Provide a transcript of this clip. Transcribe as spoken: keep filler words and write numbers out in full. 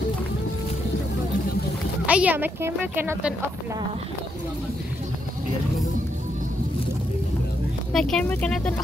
Aiya, my camera cannot turn off lah. My camera cannot turn off.